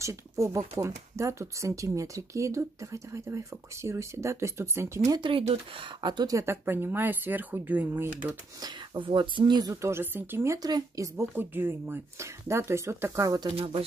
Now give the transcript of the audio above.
По боку, да, тут сантиметрики идут. Давай, давай, давай, фокусируйся, да, то есть тут сантиметры идут, а тут, я так понимаю, сверху дюймы идут. Вот, снизу тоже сантиметры и сбоку дюймы, да, то есть вот такая вот она большая.